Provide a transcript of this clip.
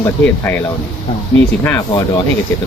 ประเทศไทยเราเนี่ยมี 15 พอดอให้เกษตร